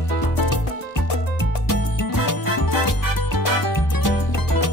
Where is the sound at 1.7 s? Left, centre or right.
Left.